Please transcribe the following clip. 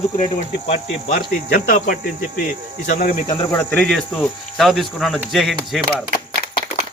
ఆదుకునేటువంటి party Bharatiya Janata party అని చెప్పి ఈ సందర్భంగా మీకు అందరూ కూడా తెలియజేస్తూ సెలవు తీసుకున్నాను. జై హింద్, జై భారత్.